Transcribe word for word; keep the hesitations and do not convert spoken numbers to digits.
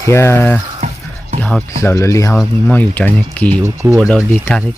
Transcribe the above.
Thì họ lỡ lỡ li họ mới yêu cho những kỳ u cú ở đâu đi ta.